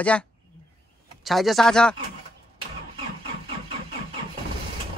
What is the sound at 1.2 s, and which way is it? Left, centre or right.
Speech, centre.